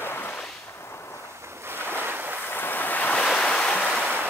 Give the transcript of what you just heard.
(no speech)